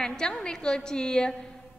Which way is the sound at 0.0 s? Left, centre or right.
Centre.